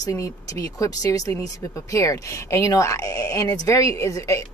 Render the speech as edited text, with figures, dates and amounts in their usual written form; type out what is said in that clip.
Need to be equipped, seriously need to be prepared. And, you know, and it's very,